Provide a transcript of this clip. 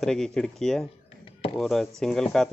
की खिड़की है और सिंगल का।